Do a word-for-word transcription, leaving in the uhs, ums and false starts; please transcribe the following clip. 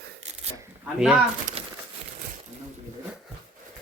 अण्णा.